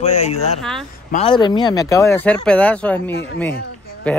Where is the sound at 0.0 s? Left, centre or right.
Left.